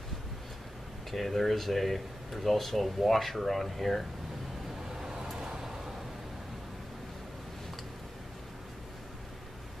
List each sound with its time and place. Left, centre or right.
1.1 s speech: centre
4.9 s vehicle: centre